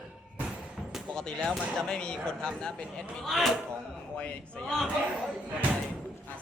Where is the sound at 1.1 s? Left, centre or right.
Centre.